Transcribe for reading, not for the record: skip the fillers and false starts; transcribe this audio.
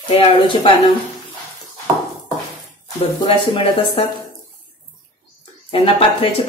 हे आळूचे पानं भरपूर असे मिळत असतात. यांना पाथऱ्याचे.